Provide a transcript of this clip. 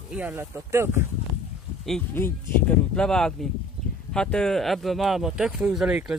Ilyen lett a tök. Így sikerült levágni. Hát ebből már a tökfőzelék lesz.